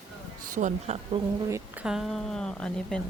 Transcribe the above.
สวนผักลุงฤทธิ์ค่ะ อันนี้เป็น